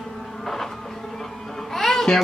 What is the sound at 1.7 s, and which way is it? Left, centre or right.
Music, centre.